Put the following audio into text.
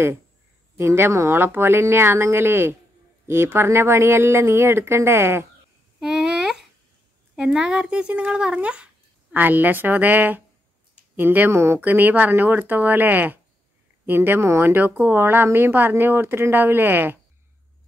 നിന്റെ മോളെ പോലെ തന്നെയാണെങ്കിലേ ഈ പറഞ്ഞ പണിയല്ല നീ എടുക്കണ്ടേ? എന്നാ കാർത്തിയേച്ചി നിങ്ങൾ പറഞ്ഞേ? അല്ല ശോധേ, നിന്റെ മോക്ക് നീ പറഞ്ഞു കൊടുത്ത പോലെ നിന്റെ മോന്റെ ഒക്കെ ഓളെ അമ്മയും പറഞ്ഞു കൊടുത്തിട്ടുണ്ടാവില്ലേ?